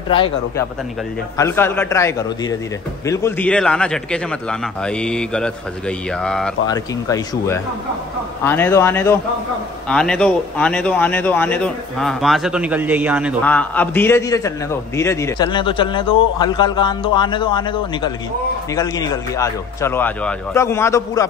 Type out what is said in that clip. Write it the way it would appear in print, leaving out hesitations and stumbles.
Try करो, क्या पता निकल जाए। हल्का हल्का ट्राई करो, धीरे धीरे, बिल्कुल धीरे लाना, झटके से मत लाना। भाई गलत फंस गई यार, पार्किंग का इशू है। आने दो आने दो आने दो आने दो आने दो आने दो। हाँ वहां से तो निकल जाएगी, आने दो। हाँ अब धीरे धीरे चलने दो, धीरे धीरे चलने दो, चलने दो, हल्का हल्का आने दो, आने दो, आने दो। निकल गई निकल गई निकल गई। आ जाओ, चलो आ जाओ आ जाओ। पूरा घुमा दो, पूरा।